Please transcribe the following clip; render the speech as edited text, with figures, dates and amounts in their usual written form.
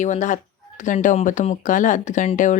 ಒಂದು 10 ಗಂಟೆ, 9:45, 10 ಗಂಟೆ.